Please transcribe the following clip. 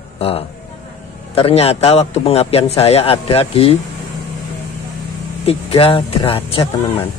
Nah, ternyata waktu pengapian saya ada di 3 derajat teman-teman.